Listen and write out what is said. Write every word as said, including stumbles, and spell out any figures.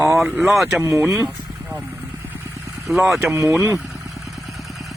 ล่อจะหมุน ล่อหมุน ล่อจะหมุน